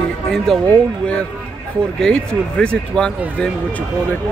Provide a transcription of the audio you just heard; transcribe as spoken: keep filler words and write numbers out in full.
In the wall were four gates. We'll visit one of them, which you call it.